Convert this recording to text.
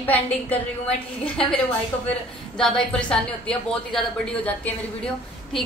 Ending कर रही हूँ मैं, ठीक है। मेरे भाई को फिर ज्यादा ही परेशानी होती है, बहुत ही ज्यादा बड़ी हो जाती है मेरी वीडियो, ठीक।